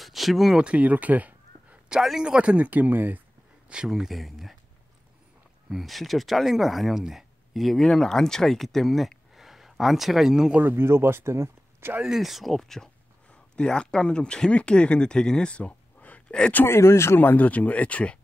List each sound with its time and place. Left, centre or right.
0.0 s a sound: centre
0.6 s speech: right
2.0 s speech: centre
2.2 s speech: right
2.6 s speech: right
3.6 s speech: centre
3.9 s speech: centre
5.7 s speech: centre
9.3 s a sound: centre
10.6 s speech: right
12.0 s speech: centre
16.0 s a sound: left
16.6 s speech: left
17.2 s speech: left